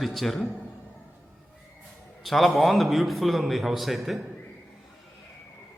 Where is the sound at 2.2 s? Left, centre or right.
Centre.